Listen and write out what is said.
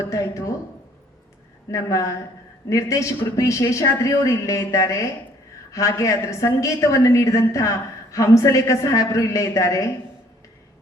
ಗೊತ್ತಾಯಿತು. ನಮ್ಮ ನಿರ್ದೇಶಕರು ಪಿ ಶೇಷಾದ್ರಿ ಅವರು ಇಲ್ಲೇ ಇದ್ದಾರೆ. ಹಾಗೆ ಅದರ ಸಂಗೀತವನ್ನು ನೀಡಿದಂಥ ಹಂಸಲೇಖ ಸಾಹೇಬರು ಇಲ್ಲೇ ಇದ್ದಾರೆ.